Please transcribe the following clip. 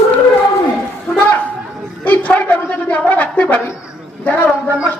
সুতরাং এই 6টা রোজা যদি আমরা রাখতে পারি, যারা রমজান মাস।